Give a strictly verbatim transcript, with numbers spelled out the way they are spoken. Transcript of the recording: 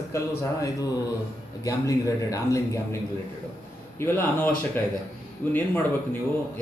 Circle ಸಹ ಇದು gambling related, online gambling related. ಇವೆಲ್ಲ ಅನವಶ್ಯಕ ಇದೆ. ಇವನ್ನ ಏನು ಮಾಡ್ಬೇಕು ನೀವು?